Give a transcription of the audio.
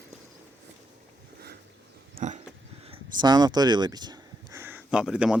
Санаторій Либідь. Добре, йдемо.